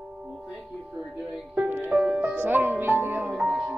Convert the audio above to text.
Well, thank you for doing Q&A. I don't really.